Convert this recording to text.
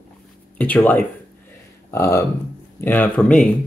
It's your life. Yeah, for me,